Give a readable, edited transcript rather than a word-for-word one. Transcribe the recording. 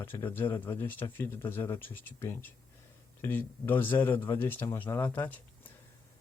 Czyli od 0,20 feet do 0,35. Czyli do 0,20 można latać.